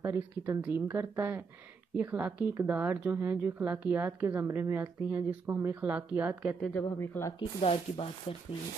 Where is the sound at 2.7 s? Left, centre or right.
Right.